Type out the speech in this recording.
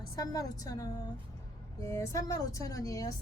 35,000원. 예, 35,000원이에요.